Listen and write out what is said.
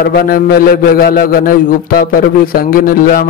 Urban MLA Begala Ganesh Gupta पर भी संगीन इल्जाम।